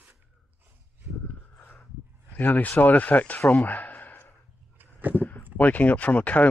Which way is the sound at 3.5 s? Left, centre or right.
Left.